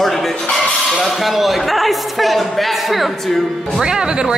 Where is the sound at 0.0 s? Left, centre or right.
Centre.